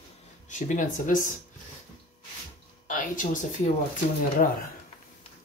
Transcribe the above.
Și bineînțeles, aici o să fie o acțiune rară.